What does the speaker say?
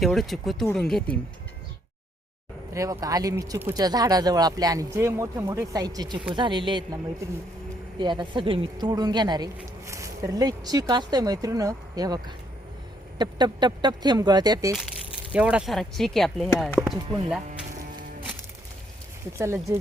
तेवढं चिकू तोडून घेते मी. तर हे बघा, आले मी चिकूच्या झाडाजवळ आपल्या आणि जे मोठे मोठे साईजचे चिकू झालेले आहेत ना मैत्रिणी, ते आता सगळे मी तोडून घेणार आहे. तर लई चिक असतोय मैत्रिणी. हे बघा, टप टप टप टप थेंब गळत्या ते. एवढा सारा चीक आहे आपल्या ह्या चिकूनला. तर चला, जे.